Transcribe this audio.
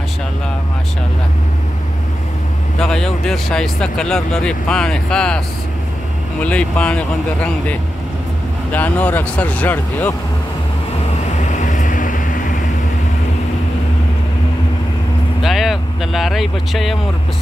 ماشاءالله ماشاءالله. دغه یو ډیر ښایسته کلر لري، پاڼې خاص مولۍ پاڼې غوندې رنګ دی. دا نور اکثر ژړ دی. دا د لارۍ بچی هم ورپسې.